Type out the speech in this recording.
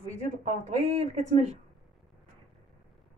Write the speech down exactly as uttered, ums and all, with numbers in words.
فيديو تلقاوه طويل كتمل.